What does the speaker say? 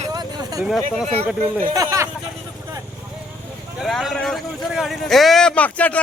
तुम्ही असताना संकट येऊ नये. ए, मागच्या.